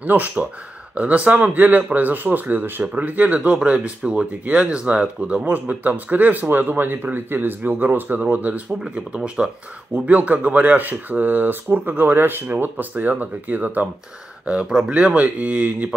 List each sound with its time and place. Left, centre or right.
0.0 s speech: right
8.8 s speech: centre
14.4 s speech: centre